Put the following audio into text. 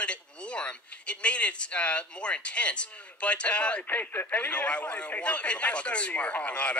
It warm. It made it more intense. But It probably tasted. You know, I want it warm. I'm fucking smart. I know how to.